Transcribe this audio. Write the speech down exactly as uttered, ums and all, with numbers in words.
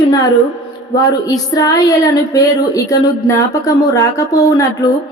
ఉన్నారు. వారు ఇశ్రాయేలను పేరు ఇకను జ్ఞాపకము రాకపోవునట్లు.